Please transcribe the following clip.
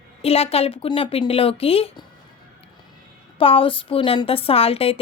ఇలా కలుపుకున్న పిండిలోకి పావు స్పూన్ అంత సాల్ట్ అయితే.